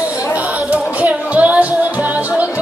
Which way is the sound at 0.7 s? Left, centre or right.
Right.